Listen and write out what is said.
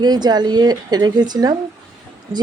জ্বালিয়ে রেখেছিলাম।